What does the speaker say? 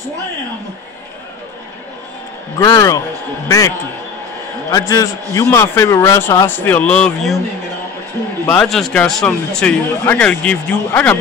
Girl, Becky, you my favorite wrestler. I still love you. But I just got something to tell you. I gotta